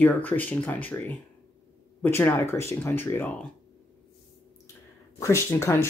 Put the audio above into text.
You're a Christian country, but you're not a Christian country at all. Christian country.